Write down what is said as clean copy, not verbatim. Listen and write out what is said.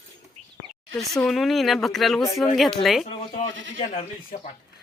तर सोनूनी ना बकऱ्याला उचलून घेतलंय. घेणार नाही.